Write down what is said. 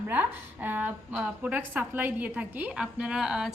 আমরা product supply দিয়ে থাকি। আপনারা।